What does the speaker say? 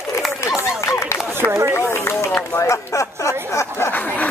Train?